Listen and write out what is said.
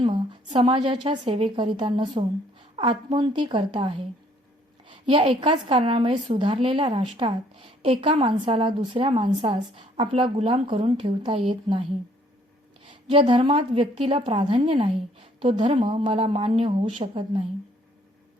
समाजाच्या सेवेकरिता नसून आत्मोन्नतीकरता आहे. या एकाच कारणामुळे सुधारलेल्या राष्ट्रात एका माणसाला दुसऱ्या माणसास आपला गुलाम करून ठेवता येत नाही. ज्या धर्मात व्यक्तीला प्राधान्य नाही, तो धर्म मला मान्य होऊ शकत नाही.